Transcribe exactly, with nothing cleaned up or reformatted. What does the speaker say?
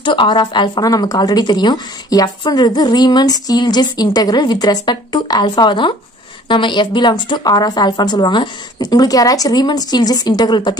To R of ஆல்ஃபானா நமக்கு already தெரியும். எஃப்ன்றது Riemann Stieltjes integral with respect to ஆல்ஃபாவை தான் நம்ம F belongs to R of ஆல்ஃபான்னு சொல்லுவாங்க. உங்களுக்கு யாராச்சும் ரீமன் ஸ்டீல்ஜஸ் இன்டெகிரல் பத்தி.